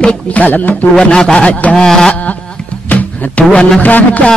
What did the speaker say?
Waalaikumsalam Tuan Raja. Tuan Raja.